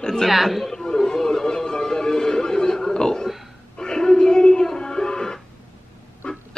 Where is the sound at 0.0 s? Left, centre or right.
Centre.